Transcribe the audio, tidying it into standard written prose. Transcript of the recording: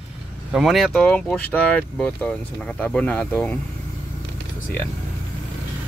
So mo ni atong push start button. So nakatabo na atong susian.